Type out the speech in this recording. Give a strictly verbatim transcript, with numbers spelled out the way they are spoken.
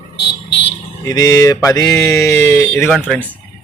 ఇది పది, ఇదిగోండి ఫ్రెండ్స్.